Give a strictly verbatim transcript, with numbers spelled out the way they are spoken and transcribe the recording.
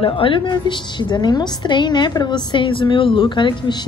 Olha o meu vestido, eu nem mostrei, né, pra vocês o meu look. Olha que vestido.